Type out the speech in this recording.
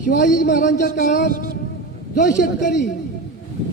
शिवाजी महाराजांच्या काळात जो शेतकरी.